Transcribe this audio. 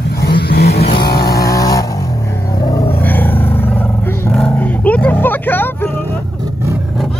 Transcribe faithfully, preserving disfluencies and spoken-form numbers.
What the fuck happened?